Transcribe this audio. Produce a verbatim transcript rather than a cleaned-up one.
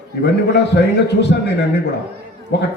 ఇవన్నీ కూడా స్వయంగా చూశాను నేను అన్నీ కూడా. ఒక.